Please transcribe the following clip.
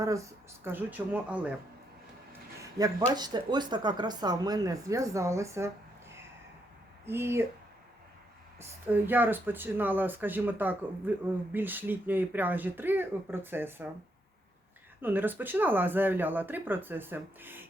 Зараз скажу чому але. Як бачите, ось така краса в мене зв'язалася. І я розпочинала, скажімо так, в більш літньої пряжі три процеси. Ну, не розпочинала, а заявляла три процеси.